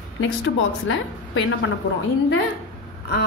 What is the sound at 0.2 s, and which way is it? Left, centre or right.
A woman's voice, left.